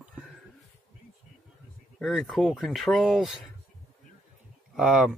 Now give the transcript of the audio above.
Very cool controls.